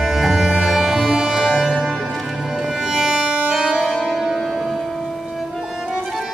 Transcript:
(no speech)